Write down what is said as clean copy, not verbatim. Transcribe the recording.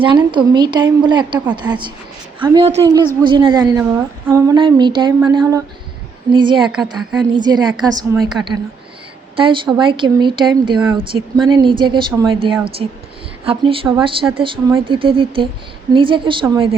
জানেন তো, me time বলে একটা কথা আছে। আমি অত ইংলিশ বুঝি না, জানি না বাবা। আমার মনে হয় মি টাইম মানে হলো নিজে একা থাকা, নিজের একা সময় কাটানো। তাই সবাইকে মি টাইম দেওয়া উচিত, মানে নিজেকে সময় দেওয়া উচিত। আপনি সবার সাথে সময় দিতে দিতে নিজেকে সময় দেন।